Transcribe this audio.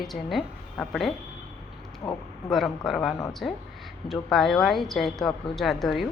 જ એને આપણે ગરમ કરવાનો છે. જો પાયો આવી જાય તો આપણું જાદરિયું.